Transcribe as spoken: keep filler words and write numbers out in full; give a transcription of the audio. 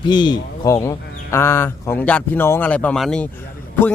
พี่ของอาของญาติพี่น้องอะไรประมาณนี้พูด